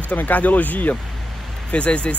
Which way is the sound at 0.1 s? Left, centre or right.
Left.